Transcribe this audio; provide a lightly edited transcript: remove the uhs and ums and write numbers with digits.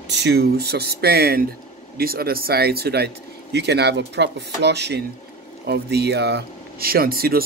to suspend this other side so that you can have a proper flushing of the shunt. See those